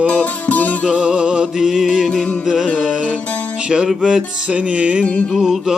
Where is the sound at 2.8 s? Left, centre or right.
Centre.